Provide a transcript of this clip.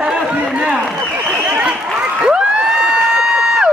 Out to you now.